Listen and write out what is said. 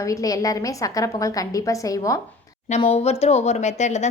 வீட்டில் எல்லாருமே சக்கரை பொங்கல் கண்டிப்பாக செய்வோம். நம்ம ஒவ்வொருத்தரும் ஒவ்வொரு மெத்தடில் தான்.